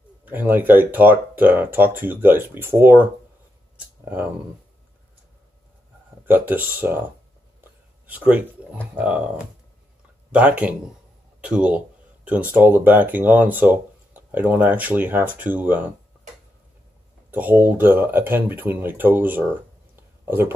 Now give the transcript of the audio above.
And like I talked to you guys before, I've got this great backing tool to install the backing on, so I don't actually have to hold a pen between my toes or other